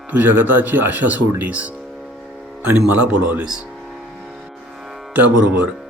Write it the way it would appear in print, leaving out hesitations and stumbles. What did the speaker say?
तू जगताची आशा सोडलीस आणि मला बोलावलीस. त्याबरोबर.